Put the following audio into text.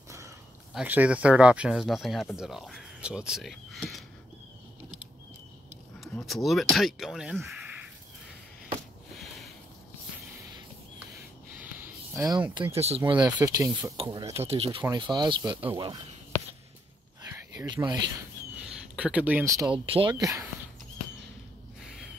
Actually, the third option is nothing happens at all. So let's see. Well, it's a little bit tight going in. I don't think this is more than a 15-foot cord. I thought these were 25s, but oh well. All right, here's my crookedly installed plug.